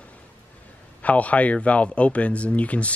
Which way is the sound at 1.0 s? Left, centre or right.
Left.